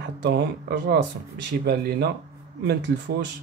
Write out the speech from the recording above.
نحطوهم راسهم باش يبان لينا ما نتلفوش.